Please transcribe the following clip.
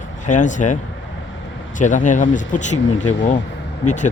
하얀색 재단해 가면서 붙이면 되고, 밑에.